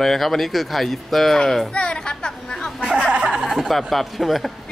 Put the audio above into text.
อะไรนะครับวันนี้คือไข่อีสเตอร์ ไข่อีสเตอร์นะคะตัดตรงนั้นออกไป ตัดใช่ไหม?